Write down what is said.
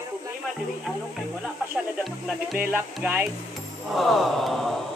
Problema diri ano kay wala pa siya na-develop, guys.